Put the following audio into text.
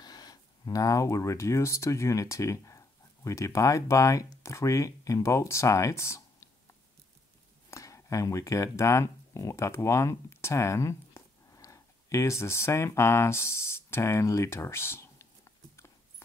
Now we reduce to unity. We divide by 3 in both sides, and we get that 1/10 is the same as 10 liters.